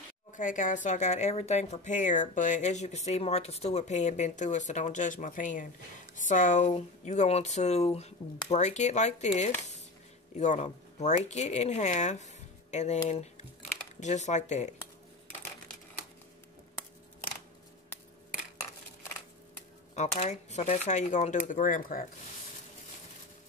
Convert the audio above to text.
Okay guys, so I got everything prepared, but as you can see, Martha Stewart pan been through it, so don't judge my pan. So you're going to break it like this. You're going to break it in half, and then just like that. Okay, so that's how you're going to do the graham crackers.